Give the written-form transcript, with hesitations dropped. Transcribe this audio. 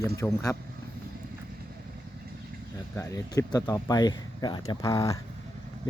ยี่ยมชมครับ แล้วก็เดี๋ยวคลิปต่อๆไปก็อาจจะพา